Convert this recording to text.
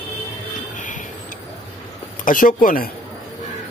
अशोक कौन है?